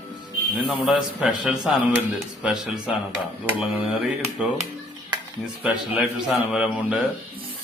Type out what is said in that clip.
ഇനി നമ്മുടെ സ്പെഷ്യൽ സാധനം വരുന്നുണ്ട്. സ്പെഷ്യൽ സാധനം കേട്ടോ. ഇത് ഉരുളക്കിഴങ്ങ് കറി ഇട്ടു. ഇനി സ്പെഷ്യൽ ആയിട്ടൊരു സാധനം വരാൻ പോണ്ട്.